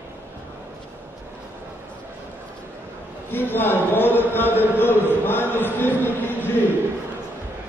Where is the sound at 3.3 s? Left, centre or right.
Left.